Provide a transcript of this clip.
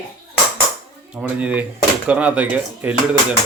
നമ്മളിനി കുക്കറിനകത്തേക്ക് എല്ലെടുത്ത് വെച്ചിട്ടുണ്ട്.